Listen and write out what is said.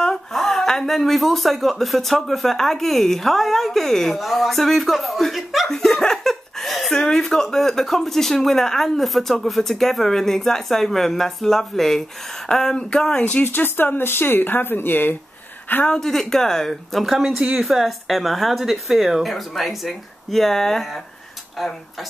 Hi. And then we've also got the photographer, Aggie. Hi, Aggie. Hello, Aggie. So we've got Hello, Aggie. So we've got the competition winner and the photographer together in the exact same room. That's lovely. Guys, you've just done the shoot, haven't you? How did it go? I'm coming to you first, Emma. How did it feel? It was amazing. Yeah. I